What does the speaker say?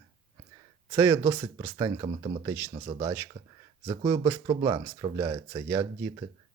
Це є досить простенька математична задачка, з якою без проблем справляються як діти,